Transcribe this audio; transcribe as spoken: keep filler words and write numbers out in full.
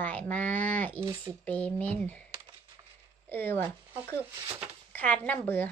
ายมาก Easy Payment เออว่ะเขาคือ card number.